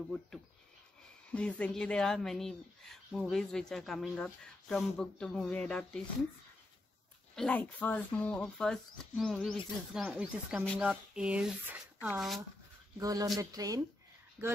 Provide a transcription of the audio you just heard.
Robot 2. Recently there are many movies which are coming up from book to movie adaptations. Like first movie which is coming up is Girl on the Train. Girl